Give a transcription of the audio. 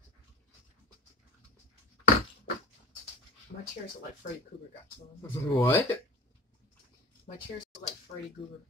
My chairs look like Freddy Krueger got to them. What? My chairs look like Freddy Krueger.